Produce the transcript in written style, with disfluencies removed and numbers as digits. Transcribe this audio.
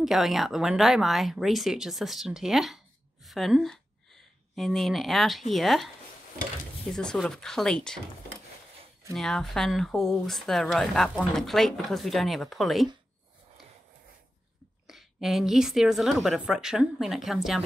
Going out the window, my research assistant here, Finn, and then out here is a sort of cleat. Now Finn hauls the rope up on the cleat because we don't have a pulley. And yes, there is a little bit of friction when it comes down.